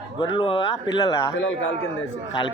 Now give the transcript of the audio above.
గొర్రెలు పిల్లలా? పిల్లలు కాలు కింద వేసి. కాలు.